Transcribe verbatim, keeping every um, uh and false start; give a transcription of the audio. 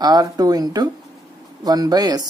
R two into one by S.